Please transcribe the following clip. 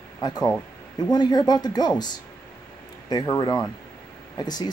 I called. We want to hear about the ghosts. They hurried on. I could see